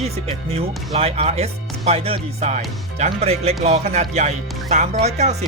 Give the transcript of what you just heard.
21 นิ้ว ลาย RS Spider Design จานเบรกเหล็กหล่อขนาดใหญ่ 390